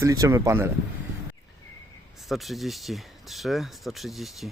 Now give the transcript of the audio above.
Liczymy panele. 133, 130.